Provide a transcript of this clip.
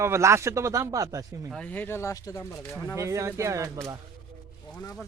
লাস্টে তো দাম পাতা সিমে। হ্যাঁ, সেইটা লাস্টে দাম বাড়বে। এখন আবার সিমের দাম বাড়বে। বলা। এখন আবার।